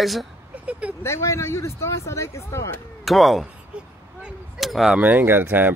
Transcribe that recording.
They waiting on you to start so they can start. Come on. Ah, man, I ain't got the time.